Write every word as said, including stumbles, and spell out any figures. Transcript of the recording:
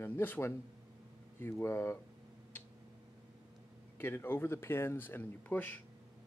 And this one, you uh, get it over the pins and then you push.